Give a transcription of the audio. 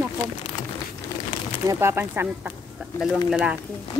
Ako. Nagpapansamtak dalawang lalaki.